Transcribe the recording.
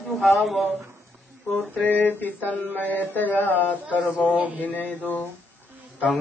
जुहाव पुत्रेति तन्मयतया सर्वोऽभिनेदो।